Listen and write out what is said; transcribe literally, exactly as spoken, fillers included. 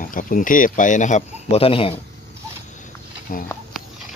ครับเพิ่งเทไปนะครับบ่ทันแห้ง